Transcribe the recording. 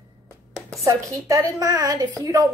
So keep that in mind. If you don't